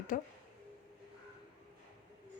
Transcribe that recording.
તો.